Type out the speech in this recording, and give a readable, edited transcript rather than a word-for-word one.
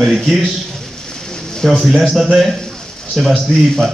Αμερικής, Θεοφιλέστατε, σεβαστοί.